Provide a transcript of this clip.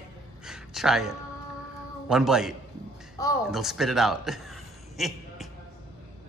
Try it. One bite. Oh. And don't spit it out.